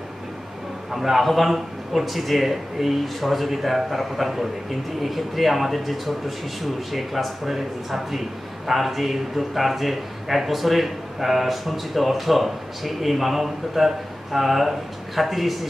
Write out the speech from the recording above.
আমরা আহ্বান করছি যে এই সহযোগিতা তারা প্রদান করবে, কিন্তু এক্ষেত্রে আমাদের যে ছোট্ট শিশু, সে ক্লাস 4-এর একজন ছাত্রী, তার যে উদ্যোগ, তার যে এক বছরের সঞ্চিত অর্থ, সে এই মানবিকতার খাতিরে।